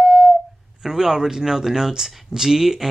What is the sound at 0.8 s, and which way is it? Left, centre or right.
Speech, right.